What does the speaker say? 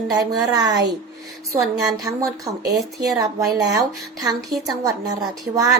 ได้เมื่อไหร่ ส่วนงานทั้งหมดของเอสที่รับไว้แล้ว ทั้งที่จังหวัดนราธิวาส